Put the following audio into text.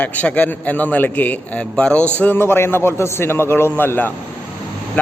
പ്രേക്ഷകൻ എന്ന നിലയ്ക്ക് ബറോസ് എന്ന് പറയുന്ന പോലത്തെ സിനിമകളൊന്നല്ല.